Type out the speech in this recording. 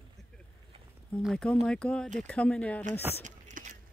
I'm like, oh my God, they're coming at us.